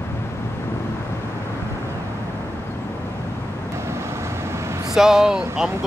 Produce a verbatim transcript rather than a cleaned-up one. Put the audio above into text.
So I'm